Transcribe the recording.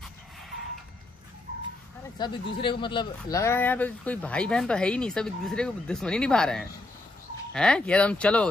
अरे सब एक दूसरे को मतलब लग रहा है यहाँ पे कोई भाई बहन तो है ही नहीं, सब एक दूसरे को दुश्मनी निभा रहे हैं। हैं कि हम चलो।